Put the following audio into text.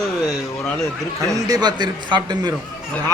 ஒரு ஆள் திருப்தி. கண்டிப்பாக திருப்பி சாப்பிட்டு மீறும். ஒரு.